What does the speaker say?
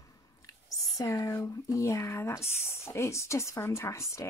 So yeah, it's just fantastic.